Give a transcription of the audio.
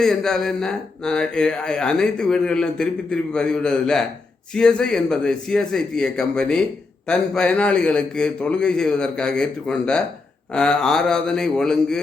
என்றால் என்ன? நான் அனைத்து வீடுகளிலும் திருப்பி திருப்பி பதிவிடுவதில் சிஎஸ்ஐ என்பது சிஎஸ்ஐடிஏ கம்பெனி தன் பயனாளிகளுக்கு தொழுகை செய்வதற்காக ஏற்றுக்கொண்ட ஆராதனை ஒழுங்கு.